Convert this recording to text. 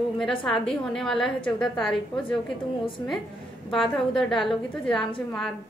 मेरा शादी होने वाला है 14 तारीख को, जो कि तुम उसमें बाधा उधर डालोगी तो जान से मार।